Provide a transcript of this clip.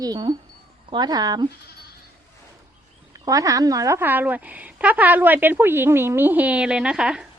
หญิง ขอถามหน่อยว่าพารวย ถ้าพารวยเป็นผู้หญิงนี่มีเฮเลยนะคะ